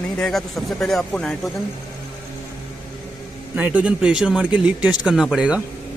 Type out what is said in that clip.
नहीं रहेगा तो सबसे पहले आपको नाइट्रोजन प्रेशर मार के लीक टेस्ट करना पड़ेगा।